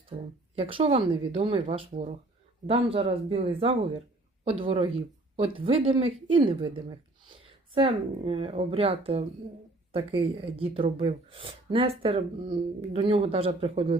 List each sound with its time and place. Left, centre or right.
0.1 s a woman's voice: right